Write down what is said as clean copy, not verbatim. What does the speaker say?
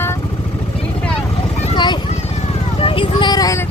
काहीच नाही राहिलं.